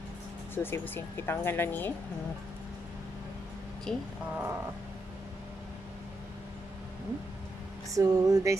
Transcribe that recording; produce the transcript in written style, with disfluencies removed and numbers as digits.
So saya pusing pakai tangan lah ni eh. Okay. So dari